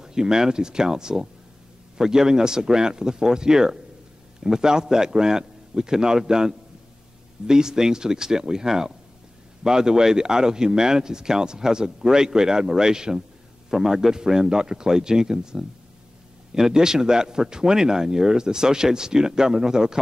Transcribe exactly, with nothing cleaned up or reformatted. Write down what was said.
Humanities Council for giving us a grant for the fourth year. And without that grant, we could not have done these things to the extent we have. By the way, the Idaho Humanities Council has a great, great admiration from our good friend, Doctor Clay Jenkinson. In addition to that, for twenty-nine years, the Associated Student Government of North Idaho